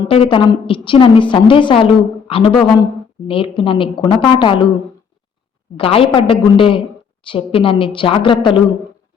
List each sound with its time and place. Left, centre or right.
0.0 s a woman's voice: left
5.7 s a woman's voice: left